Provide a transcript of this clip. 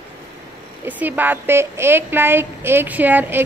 इसी बात पे एक लाइक, एक शेयर, एक।